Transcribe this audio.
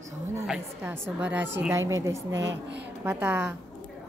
そうなんですか。素晴らしい題名ですね。また。